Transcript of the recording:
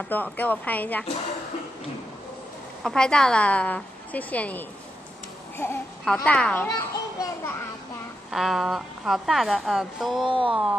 朵，给我拍一下。我拍到了，谢谢你。好大哦。一边的耳朵。好大的耳朵哦。